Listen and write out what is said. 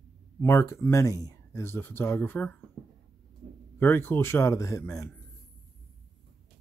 Mark Meny is the photographer. Very cool shot of the Hitman.